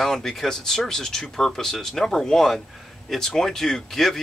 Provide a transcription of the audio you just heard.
Because it serves as two purposes. Number one, it's going to give